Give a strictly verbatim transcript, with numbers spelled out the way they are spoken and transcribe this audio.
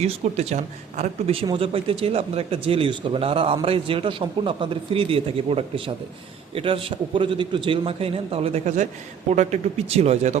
Use করতে চান আর একটু বেশি মজা পাইতে চাইলে আপনারা একটা জেল ইউজ করবেন। আর আমরা এই জেলটা সম্পূর্ণ আপনাদের ফ্রি দিয়ে থাকি প্রোডাক্টের সাথে। এটার উপরে যদি একটু জেল মাখাই নেন তাহলে দেখা যায় প্রোডাক্ট একটু পিচ্ছিল হয়ে যায়।